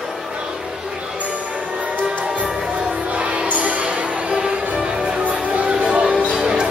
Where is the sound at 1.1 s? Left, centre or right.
Right.